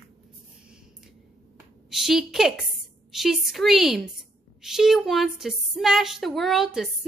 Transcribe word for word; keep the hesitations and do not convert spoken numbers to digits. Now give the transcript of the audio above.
She kicks, she screams, she wants to smash the world to